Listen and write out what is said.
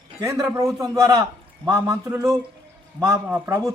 కేంద్ర ప్రభుత్వం ద్వారా మా మంత్రులు, మా ప్రభుత్వం.